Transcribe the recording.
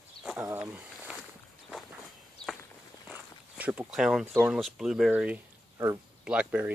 Triple Crown thornless blueberry or blackberry.